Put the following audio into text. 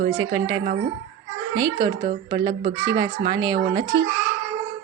Second time આવું નહીં કરતો, પણ લગભગ શિવાંશ માને એવો નથી.